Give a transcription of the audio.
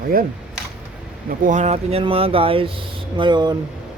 Ayan. Nakuha natin yan mga guys. Ngayon,